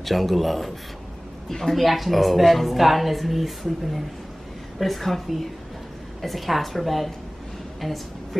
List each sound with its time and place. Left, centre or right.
0.0 s a woman's voice: centre
1.5 s speech: centre
1.8 s a woman's voice: centre